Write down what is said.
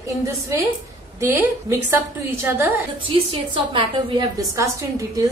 In this way, they mix up to each other. The three states of matter we have discussed in detail.